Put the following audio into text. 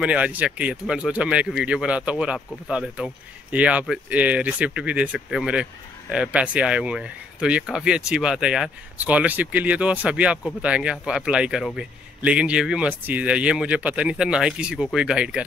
मैंने आज ही चेक की है, तो मैंने सोचा मैं एक वीडियो बनाता हूँ और आपको बता देता हूँ। ये आप रिसिप्ट भी दे सकते हो, मेरे पैसे आए हुए हैं। तो ये काफ़ी अच्छी बात है यार। स्कॉलरशिप के लिए तो सभी आपको बताएंगे, आप अप्लाई करोगे, लेकिन ये भी मस्त चीज़ है। ये मुझे पता नहीं था, ना ही किसी को कोई गाइड कर।